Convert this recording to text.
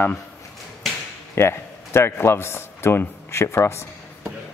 Yeah, Derek loves doing shit for us.